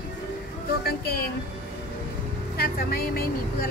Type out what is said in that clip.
ตัวกางเกง แทบจะไม่มีเปื้อน